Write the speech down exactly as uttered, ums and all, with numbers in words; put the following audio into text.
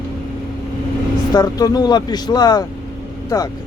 Стартанула, пішла. Так.